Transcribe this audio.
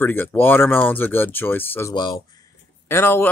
Pretty good. Watermelon's a good choice as well. And I